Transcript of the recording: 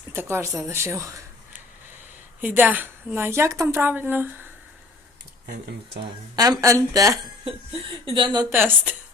Також залишив. Йде на, як там правильно? НМТ. МНТ. Йде на тест.